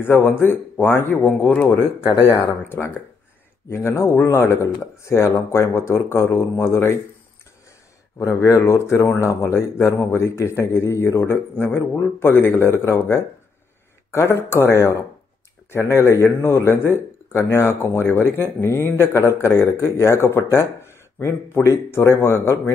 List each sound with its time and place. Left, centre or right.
0.0 s speech: left
8.2 s speech: left